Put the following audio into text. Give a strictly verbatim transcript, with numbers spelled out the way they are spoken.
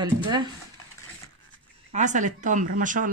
ده عسل التمر ما شاء الله.